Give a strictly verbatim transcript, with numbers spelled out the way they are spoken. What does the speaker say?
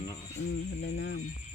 อืมเพิ่นได้น้ำ.